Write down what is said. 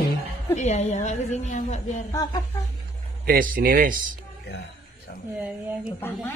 Iya, Pak, kesini ya, Pak, biar. Wes, sini wes. Ya, sama. Iya, gitu.